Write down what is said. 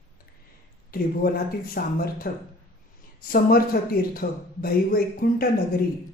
त्रिभुवनातील सामर्थ समर्थ तीर्थ वैकुंठ नगरी.